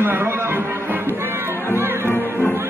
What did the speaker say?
Народом.